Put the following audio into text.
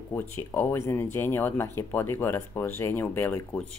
Kući. Ovo iznenađenje odmah je podiglo raspoloženje u Beloj kući.